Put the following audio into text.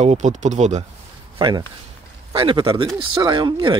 Pod wodę. Fajne. Fajne petardy. Strzelają nie.